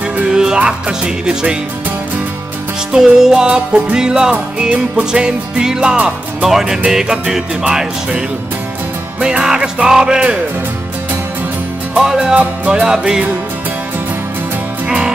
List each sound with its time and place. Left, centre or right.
0.3 s music: centre
2.9 s music: centre
9.2 s music: centre
12.0 s music: centre
12.4 s music: right
12.8 s music: centre